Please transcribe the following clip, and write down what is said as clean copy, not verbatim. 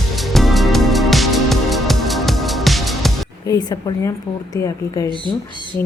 Guys, അപ്പോൾ ഞാൻ പൂർത്തിയാക്കി കഴിഞ്ഞു.